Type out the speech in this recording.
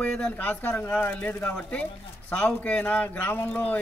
పోయేదానికి ఆస్కారం లేదు కాబట్టి సావుకైనా గ్రామంలో.